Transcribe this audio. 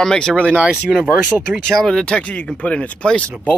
Makes a really nice universal 3-channel detector you can put in its place. It'll both